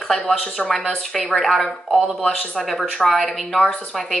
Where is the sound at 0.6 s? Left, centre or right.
Centre.